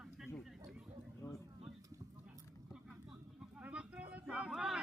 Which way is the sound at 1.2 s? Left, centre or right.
Left.